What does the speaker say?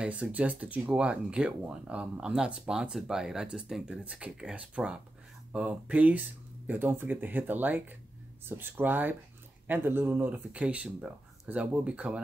I suggest that you go out and get one. I'm not sponsored by it. I just think that it's a kick-ass prop. Peace. Yo, don't forget to hit the like, subscribe, and the little notification bell, because I will be coming